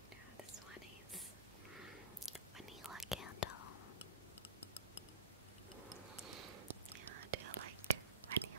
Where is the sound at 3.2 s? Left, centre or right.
Left.